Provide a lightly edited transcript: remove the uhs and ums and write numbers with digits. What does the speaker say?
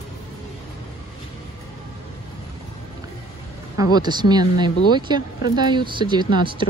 А вот и сменные блоки продаются. 19